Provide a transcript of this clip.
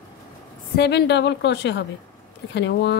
7 double crochet হবে। এখানে 1।